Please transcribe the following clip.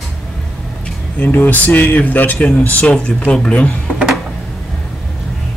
And we'll see if that can solve the problem.